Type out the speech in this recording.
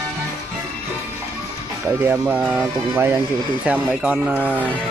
Đấy thì em cũng quay anh chị xem mấy con.